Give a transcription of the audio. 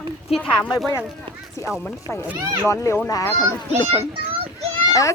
ที่ถามไปเพราะยังสิเอามันไปอันนอนเร็วนะคันมันนอน เออ